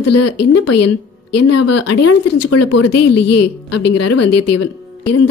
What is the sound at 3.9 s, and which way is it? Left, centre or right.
Speech, left.